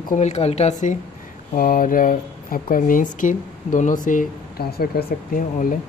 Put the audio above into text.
Milk ultra से और आपका वेइंग स्केल दोनों से ट्रांसफ़र कर सकते हैं ऑनलाइन।